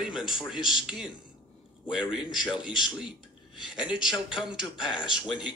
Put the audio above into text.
Raiment for his skin, wherein shall he sleep? And it shall come to pass, when he